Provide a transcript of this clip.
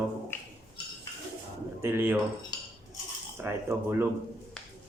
Martilyo. Saka ito, hulog.